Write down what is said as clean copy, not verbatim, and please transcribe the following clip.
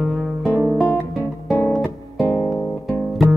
(no speech)